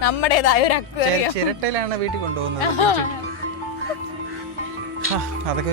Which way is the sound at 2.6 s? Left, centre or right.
Left.